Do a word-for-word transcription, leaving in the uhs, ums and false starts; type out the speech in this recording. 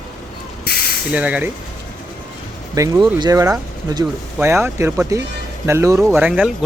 ಇಲ್ಲಿರೋ ಗಾಡಿ ಬೆಂಗಳೂರು, ವಿಜಯವಾಡ, ನುಜಿವಿಡು, ವಯಾ ತಿರುಪತಿ, ನಲ್ಲೂರು, ವರಂಗಲ್.